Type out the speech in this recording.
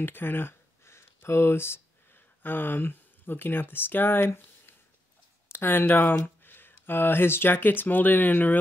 Kind of pose, looking at the sky. And his jacket's molded in a